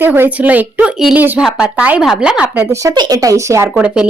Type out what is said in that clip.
হয়েছিল একটু ইলিশ ভাপা, তাই ভাবলাম আপনাদের সাথে এটাই শেয়ার করে ফেলি।